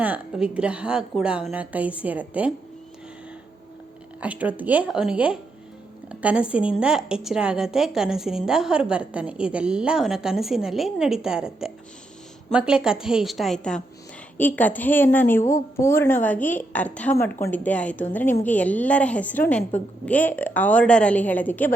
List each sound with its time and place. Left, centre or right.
0.0 s a woman's voice: centre
4.2 s a woman's voice: centre